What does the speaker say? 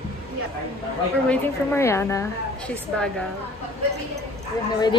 We're waiting for Mariana. She's bagal. We have no idea.